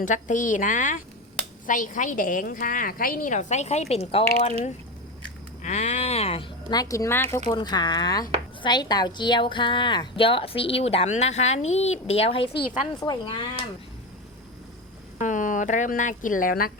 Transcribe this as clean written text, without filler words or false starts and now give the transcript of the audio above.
สักทีนะ ใส่ไข่แดงค่ะ ไข่นี่เราใส่ไข่เป็นก้อน น่ากินมากทุกคนค่ะ ใส่เต้าเจี้ยวค่ะ เหยาะซีอิ๊วดำนะคะ นิดเดียวให้สีสันสวยงาม เริ่มน่ากินแล้วนะ